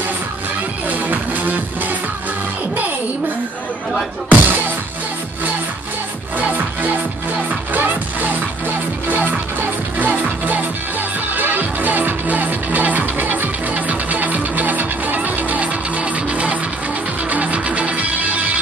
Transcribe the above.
Name.